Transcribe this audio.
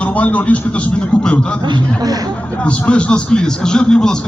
Нормального ліжка ти собі не купив, так? Спиш на склі. Скажи мені, будь ласка.